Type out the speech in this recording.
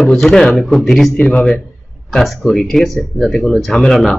বুঝি না, আমি খুব ধীর স্থির ভাবে কাজ করি, ঠিক আছে, যাতে কোনো ঝামেলা না।